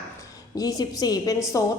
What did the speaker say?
24 เป็นโส